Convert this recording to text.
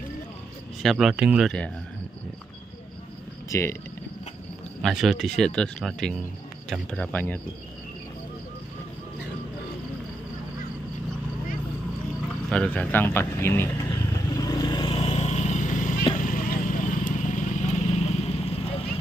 Siap loading lur ya. C ngasuh dhisik terus loading jam berapanya tuh. Baru datang pagi ini.